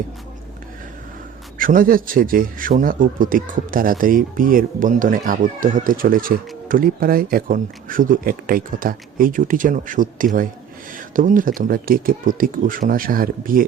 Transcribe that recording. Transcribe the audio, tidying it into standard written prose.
শোনা যাচ্ছে যে সোনা ও প্রতীক খুব তাড়াতাড়ি বিয়ের বন্ধনে আবদ্ধ হতে চলেছে। টলিপাড়ায় এখন শুধু একটাই কথা, এই জুটি যেন সত্যি হয়। তো বন্ধুরা, তোমরা কে কে প্রতীক ও সোনা সাহার বিয়ে